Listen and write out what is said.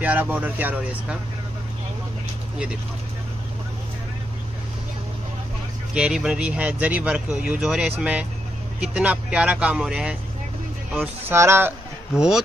प्यारा बॉर्डर तैयार हो रहा है इसका। ये देखो कैरी बन रही है, जरी वर्क यूज हो रहा है इसमें, कितना प्यारा काम हो रहा है और सारा बहुत।